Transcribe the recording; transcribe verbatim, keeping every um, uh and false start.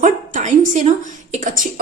बहुत टाइम से ना एक अच्छी।